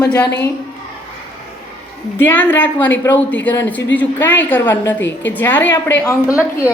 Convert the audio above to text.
મજાની ધ્યાન રાખવાની પ્રવૃત્તિ કરવાની છે, બીજું કાંઈ કરવાનું નથી. કે જ્યારે આપણે અંક લખીએ.